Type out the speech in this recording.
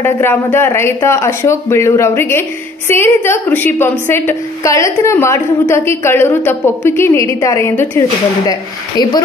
ಗ್ರಾಮದ ರೈತ ಅಶೋಕ್ ಬೆಳ್ಳೂರ್ ಅವರಿಗೆ ಸೇರಿದ ಕೃಷಿ ಪಂಪ್ಸೆಟ್ ಕಳ್ಳತನ ಮಾಡಿರುವುದಾಗಿ ಕಳ್ಳರು ತಪ್ಪೊಪ್ಪಿಗೆ ನೀಡಿದ್ದಾರೆ ಎಂದು ತಿಳಿದುಬಂದಿದೆ. ಇಬ್ಬರು.